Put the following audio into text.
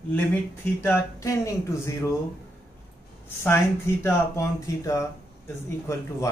Limit theta tending to 0, sine theta upon theta is equal to 1.